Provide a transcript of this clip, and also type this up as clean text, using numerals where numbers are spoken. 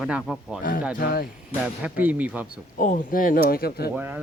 มานั่งพักผ่อนอยู่ใต้ต้นไม้ ใช่ แบบ happy มีความสุข โอ้แน่นอนครับท่าน โอ้โห